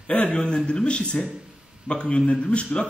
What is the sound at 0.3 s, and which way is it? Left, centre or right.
A man's voice, left.